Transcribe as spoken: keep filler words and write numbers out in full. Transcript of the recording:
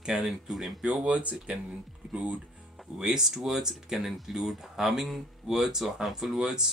Can include impure words, it can include waste words, it can include harming words or harmful words.